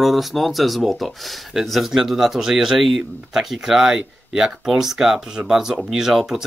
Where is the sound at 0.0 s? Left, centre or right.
Centre.